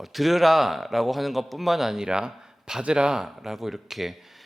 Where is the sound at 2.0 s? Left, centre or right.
Right.